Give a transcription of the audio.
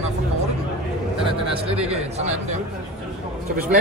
Har forkortet den. Den er slet ikke sådan er den der. Så hvis